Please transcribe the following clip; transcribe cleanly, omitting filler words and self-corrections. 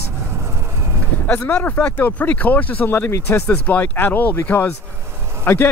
As a matter of fact, they were pretty cautious on letting me test this bike at all because, again,